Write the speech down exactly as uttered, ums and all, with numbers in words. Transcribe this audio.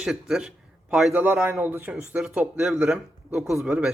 Eşittir. Paydalar aynı olduğu için üstleri toplayabilirim. dokuz bölü beş.